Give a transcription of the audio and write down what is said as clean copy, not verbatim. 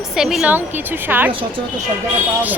Semi long কিছু shirt. সচরাচর সব জায়গায় পাওয়া যায়।